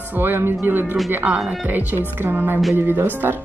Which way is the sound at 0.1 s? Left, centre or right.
Right.